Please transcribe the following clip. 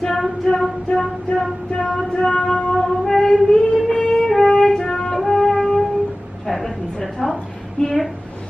Do, do, do, do, do, do, re, mi, mi, re, do, re. Try it with me. Sit up tall. Here.